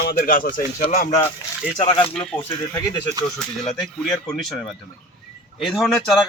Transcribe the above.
আমাদের গাছ আছে ইনশাল্লাহ। আমরা এই চারা গাছগুলো পৌঁছে দিয়ে থাকি দেশের 64 জেলাতে কুরিয়ার কন্ডিশনের মাধ্যমে। এই ধরনের চারা।